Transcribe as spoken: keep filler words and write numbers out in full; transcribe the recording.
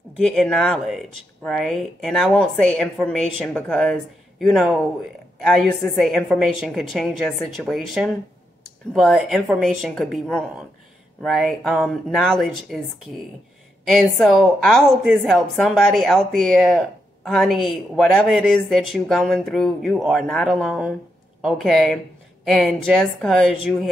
getting knowledge, right? And I won't say information because, you know, I used to say information could change your situation, but information could be wrong, right? Um, knowledge is key. And so I hope this helps somebody out there, honey. Whatever it is that you're going through, you are not alone, okay? And just 'cause you